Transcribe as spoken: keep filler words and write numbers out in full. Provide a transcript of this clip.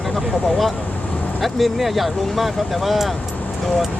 นะครับเขาบอกว่าแอดมินเนี่ยอยากลงมากครับ แต่ว่าโดน